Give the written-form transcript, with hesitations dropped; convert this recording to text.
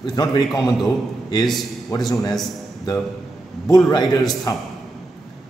It's not very common though, is what is known as the bull rider's thumb.